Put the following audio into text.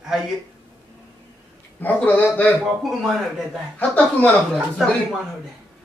Haye. Maxaa ku dhahdaa, Daahir? Waa ku imaanayo dheh, Daahir. Hataa ku imaana ku dhahay. Hataa ku imaanayo dheh.